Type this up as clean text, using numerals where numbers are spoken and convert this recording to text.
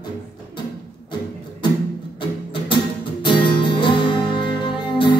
(no speech)